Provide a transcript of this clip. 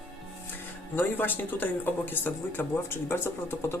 No i właśnie tutaj obok jest ta dwójka buław, czyli bardzo prawdopodobnie